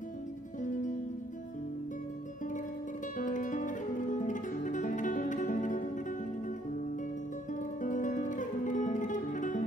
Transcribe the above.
(no speech)